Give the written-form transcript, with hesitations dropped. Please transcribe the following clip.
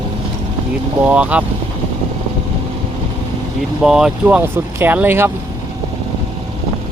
ยืนบอครับ ยืนบอจ้วงสุดแขนเลยครับ